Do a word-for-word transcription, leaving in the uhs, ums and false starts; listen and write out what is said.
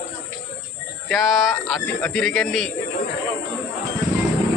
त्या अति अतिरेक्यांनी.